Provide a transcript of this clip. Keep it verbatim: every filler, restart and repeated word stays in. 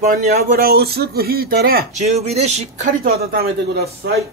パンに油を薄くひいたら中火でしっかりと温めてください。